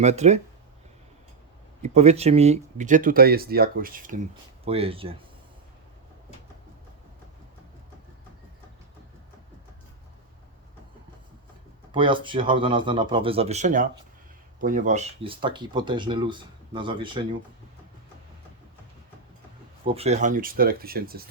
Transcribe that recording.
Metry. I powiedzcie mi, gdzie tutaj jest jakość w tym pojeździe. Pojazd przyjechał do nas na naprawę zawieszenia, ponieważ jest taki potężny luz na zawieszeniu po przejechaniu 4100.